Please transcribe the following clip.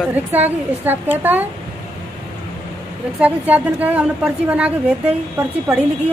Rickshaw की staff कहता है, रिक्शा के 4 दिन का हमने पर्ची बना के भेज दी, पर्ची पढ़ी लिखी।